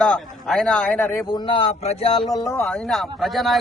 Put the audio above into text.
ఆయన రేపు ఉన్న ప్రజలలో ఆయన ప్రజానాయకుడు.